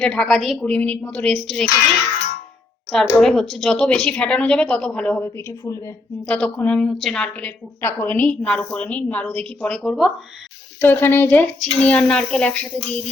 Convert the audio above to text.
এটা ঢাকা দিয়ে 20 মিনিট মতো রেস্টে রেখে দিই। তারপরে হচ্ছে যত বেশি ফেটানো যাবে তত ভালো হবে, পিঠে ফুলবে। ততক্ষণে আমি হচ্ছে নারকেলের পুরটা করে নিই, নাড়ু করে নিই, নাড়ু দেখি পরে করব। তো এখানে এই যে চিনি আর নারকেল একসাথে দিয়ে।